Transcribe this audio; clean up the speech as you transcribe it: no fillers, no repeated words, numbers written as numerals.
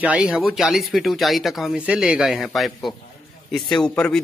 ऊंचाई है वो 40 फीट ऊंचाई तक हम इसे ले गए हैं पाइप को। इससे ऊपर भी।